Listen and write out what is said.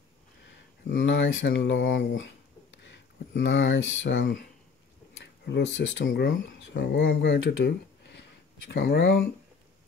Nice and long, with nice root system grown. So what I'm going to do is come around.